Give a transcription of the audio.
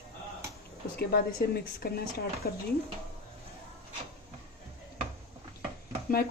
उसके बाद इसे मिक्स करना स्टार्ट कर रही हूँ। मैं।